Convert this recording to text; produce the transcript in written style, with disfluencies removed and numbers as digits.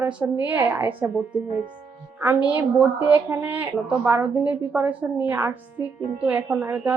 নিয়ে এসে ভর্তি হয়েছি। আমি ভর্তি এখানে তো 12 দিনের প্রিপারেশন নিয়ে আসছি, কিন্তু এখন।